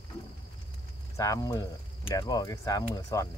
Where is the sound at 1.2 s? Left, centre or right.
Centre.